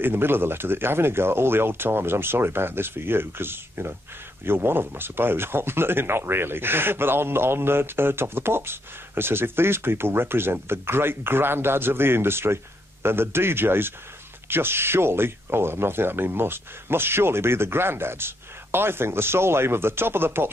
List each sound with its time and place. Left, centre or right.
0.0 s speech: right